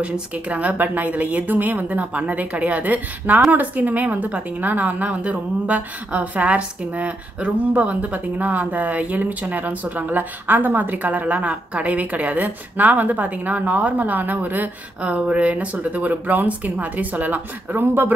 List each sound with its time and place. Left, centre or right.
0.5 s a woman's voice: right
15.0 s a woman's voice: right